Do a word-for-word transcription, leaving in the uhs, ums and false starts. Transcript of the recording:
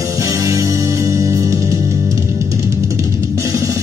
(no speech)